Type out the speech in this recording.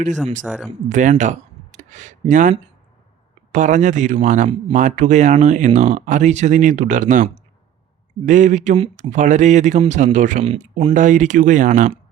ഒരു സംസാരം വേണ്ട, ഞാൻ പറഞ്ഞ തീരുമാനം മാറ്റുകയാണ് എന്ന് അറിയിച്ചതിനെ തുടർന്ന് ദേവിക്കും വളരെയധികം സന്തോഷം ഉണ്ടായിരിക്കുകയാണ്.